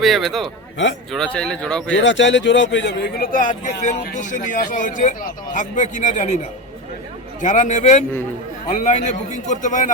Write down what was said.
পেয়ে যাবে তো? হ্যাঁ। জোড়া চাইলে জোড়াও পেয়ে জোড়া চাইলে জোড়াও পেয়ে যাবে। এগুলো তো আজকে সেল উদ্দেশ্যে নিয়ে আসা হয়েছে, থাকবে কিনা জানি না। যারা নেবেন অনলাইনে বুকিং করতে পারেন।